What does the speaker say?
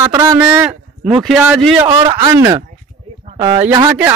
मात्रा में मुखिया जी और अन्य यहाँ के।